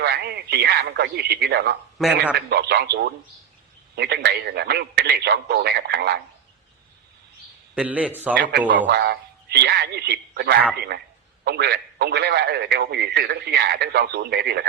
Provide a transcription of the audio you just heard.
ว่าเฮ้ย45มันก็20อยู่แล้วเนาะ แม่นครับ เพิ่นบอก20นี่จังใดซั่นน่ะมันเป็นเลขสองตัวไหมครับข้างล่าง เป็นเลขสอง แล้วเพิ่น ตัว บอกว่า45 20เพิ่นว่า ครับ จังซี่ไหมผมก็เลยว่าเออเดี๋ยวผมสิซื้อทั้ง45ทั้ง20ไปที่ละ